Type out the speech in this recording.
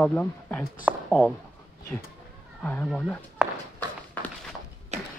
Problem at all. ये आया bowler.